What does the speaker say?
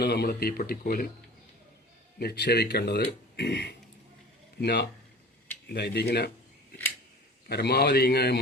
നമ്മൾ തീപ്പെട്ടിക്കോല് നിക്ഷേപിക്കേണ്ടത്. പിന്നെ ഇതിങ്ങനെ പരമാവധി ഇങ്ങനെ.